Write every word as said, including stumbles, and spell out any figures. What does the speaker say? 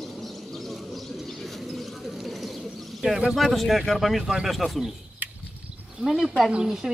Ви знаєте, що таке карбамідна аміачна суміш? Ми не впевнені, що.